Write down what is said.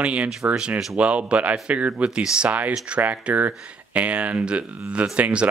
20-inch version as well, but I figured with the size tractor and the things that